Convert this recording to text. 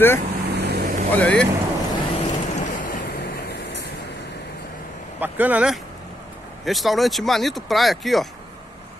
Olha aí. Bacana, né? Restaurante Manito Praia aqui, ó.